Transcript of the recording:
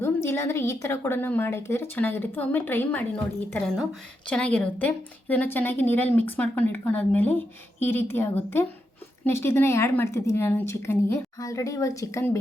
ಇಲ್ಲಾಂದರೆ ಈ ಥರ ಕೂಡ ಮಾಡಾಕಿದ್ರೆ ಚೆನ್ನಾಗಿರುತ್ತೆ. ಒಮ್ಮೆ ಟ್ರೈ ಮಾಡಿ ನೋಡಿ, ಈ ಥರನೂ ಚೆನ್ನಾಗಿರುತ್ತೆ. ಇದನ್ನು ಚೆನ್ನಾಗಿ ನೀರಲ್ಲಿ ಮಿಕ್ಸ್ ಮಾಡ್ಕೊಂಡು ಇಟ್ಕೊಂಡಾದ್ಮೇಲೆ ಈ ರೀತಿ ಆಗುತ್ತೆ. ನೆಕ್ಸ್ಟ್ ಇದನ್ನು ಆ್ಯಡ್ ಮಾಡ್ತಿದ್ದೀನಿ ನಾನು ಚಿಕನಿಗೆ. ಆಲ್ರೆಡಿ ಇವಾಗ ಚಿಕನ್.